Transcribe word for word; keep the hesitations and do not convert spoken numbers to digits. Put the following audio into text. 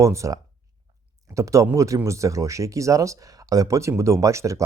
Спонсора. Тобто ми отримуємо за це гроші, які зараз, але потім будемо бачити рекламу.